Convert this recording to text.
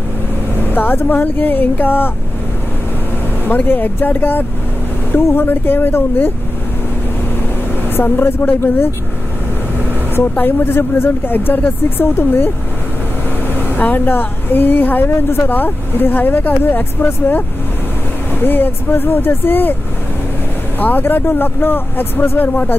తాజ్మహల్కి ఇంకా మనకి ఎగ్జాక్ట్గా 200 km అయితే ఉంది. సన్ రైజ్ కూడా అయిపోయింది. సో టైం వచ్చేసి ప్రెసెంట్ ఎగ్జాక్ట్గా 6 అవుతుంది. అండ్ ఈ హైవే చూసారా, ఇది హైవే కాదు, ఎక్స్ప్రెస్ వే. ఈ ఎక్స్ప్రెస్ వే వచ్చేసి Agra to Lucknow express way అనమాట.